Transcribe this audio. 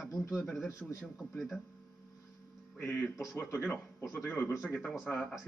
A punto de perder su visión completa? Por supuesto que no, por supuesto que no, y por eso es que estamos haciendo.